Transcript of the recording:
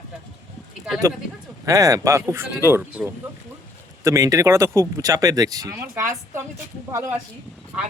এই কালারটা দেখেছো? হ্যাঁ, বা খুব সুন্দর পুরো। সুন্দর ফুল। তো মেনটেন করা তো খুব চাপের দেখছি। আমার গাছ তো আমি তো খুব ভালোবাসি। আর